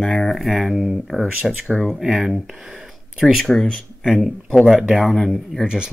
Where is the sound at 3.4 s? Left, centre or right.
Centre.